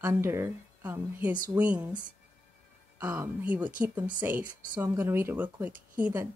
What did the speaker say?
under his wings, he would keep them safe. So I'm going to read it real quick. He that